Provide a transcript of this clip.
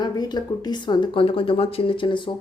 வீட்டில் குட்டீஸ் வந்து கொஞ்சம் கொஞ்சமாக சின்ன சின்ன சோப்.